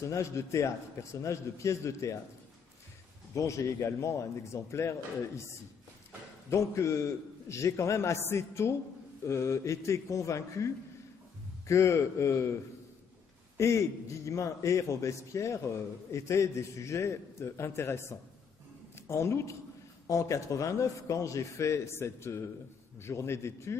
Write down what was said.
Personnage de théâtre, personnage de pièce de théâtre, dont j'ai également un exemplaire ici. Donc j'ai quand même assez tôt été convaincu que et Guillemin et Robespierre étaient des sujets intéressants. En outre, en 89, quand j'ai fait cette journée d'études,